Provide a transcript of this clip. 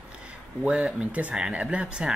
ومن 9 يعني قبلها بساعة.